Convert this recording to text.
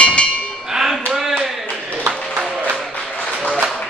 And break!